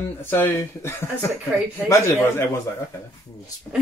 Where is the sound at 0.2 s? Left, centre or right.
Left.